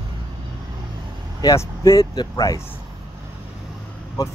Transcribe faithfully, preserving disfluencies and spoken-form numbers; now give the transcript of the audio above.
He has paid the price. But